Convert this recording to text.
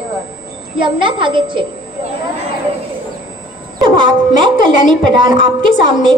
यमुना थागेचेरी। प्रभात, मैं कल्याणी प्रधान आपके सामने।